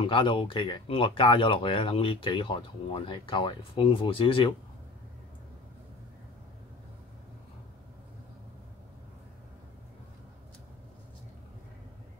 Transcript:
唔加都 OK 嘅。咁我加咗落去咧，等呢幾何圖案係較為豐富少少。